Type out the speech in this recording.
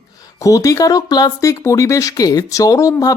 ক্ষতিকারক প্লাস্টিক পরিবেশকে চরমভাবে।